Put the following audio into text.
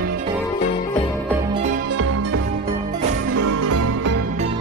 (no speech)